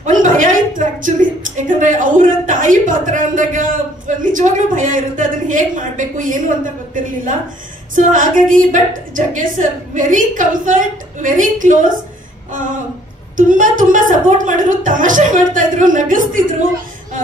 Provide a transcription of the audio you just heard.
ಒಂದು ಭಯ ಇತ್ತು ಆಕ್ಚುಲಿ, ಯಾಕಂದ್ರೆ ಅವರ ತಾಯಿ ಪಾತ್ರ ಅಂದಾಗ ನಿಜವಾಗ್ಲೂ ಭಯ ಇರುತ್ತೆ, ಅದನ್ನ ಹೇಗ್ ಮಾಡ್ಬೇಕು ಏನು ಅಂತ ಗೊತ್ತಿರ್ಲಿಲ್ಲ. ಸೊ ಹಾಗಾಗಿ but Jaggesh sir very comfort, very close, ತುಂಬಾ ತುಂಬಾ ಸಪೋರ್ಟ್ ಮಾಡಿದ್ರು, ತಮಾಷೆ ಮಾಡ್ತಾ ಇದ್ರು, ನಗಿಸ್ತಿದ್ರು.